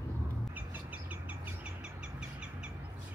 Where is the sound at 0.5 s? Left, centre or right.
Right.